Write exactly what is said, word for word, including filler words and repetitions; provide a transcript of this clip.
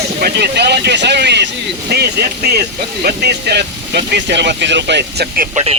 पंचवीस, तेरा पंचवीस, सव्वीस, तीस, एकतीस, बत्तीस, तेरा बत्तीस, तेरा बत्तीस रुपये चक्के पटेल.